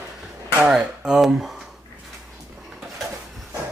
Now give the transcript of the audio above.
All right.